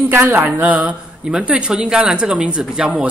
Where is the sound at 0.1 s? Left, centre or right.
Right.